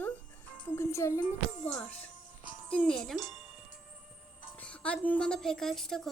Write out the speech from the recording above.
Bu güncellemede var. Dinleyelim. Admin bana PKX'de.